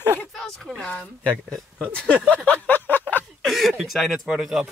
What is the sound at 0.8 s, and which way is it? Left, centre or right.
Speech, centre.